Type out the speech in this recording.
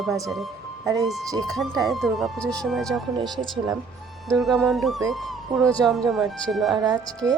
বাজারে। আর এই যেখানটায় দুর্গাপুজোর সময় যখন এসেছিলাম দুর্গা মণ্ডপে পুরো জমজমাট ছিল, আর আজকে।